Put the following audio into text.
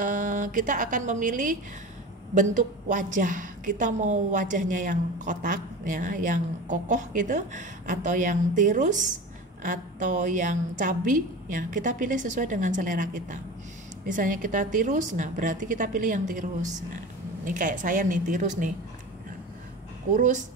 Kita akan memilih bentuk wajah. Kita mau wajahnya yang kotak ya, yang kokoh gitu, atau yang tirus, atau yang cabi ya. Kita pilih sesuai dengan selera kita. Misalnya kita tirus, nah berarti kita pilih yang tirus. Nah, ini kayak saya nih tirus nih, kurus.